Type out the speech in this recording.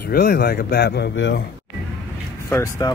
It's really like a Batmobile. First stop.